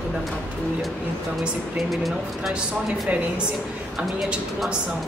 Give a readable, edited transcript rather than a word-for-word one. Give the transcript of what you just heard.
Da patrulha. Então esse prêmio ele não traz só referência à minha titulação.